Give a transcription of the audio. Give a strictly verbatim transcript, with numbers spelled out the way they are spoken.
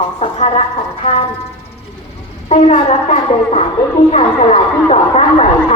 ของสัมภาระของท่าน ไปรอรับการโดยสารได้ที่ชานชาลาที่ก่อสร้างใหม่ค่ะ。